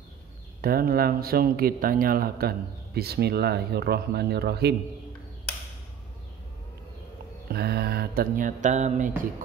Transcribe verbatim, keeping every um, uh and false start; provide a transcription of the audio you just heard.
Dan langsung kita nyalakan. Bismillahirrohmanirrohim. Nah, ternyata Magic.